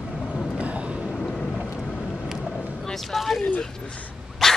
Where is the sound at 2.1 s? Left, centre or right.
Centre.